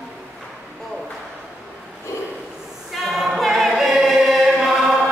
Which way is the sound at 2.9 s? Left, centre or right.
Centre.